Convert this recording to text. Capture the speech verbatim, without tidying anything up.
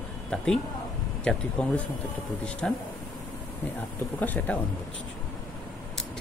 তাতেই জাতীয় কংগ্রেসের মতো একটা প্রতিষ্ঠান আত্মপ্রকাশ এটা অনিবার্য ছিল।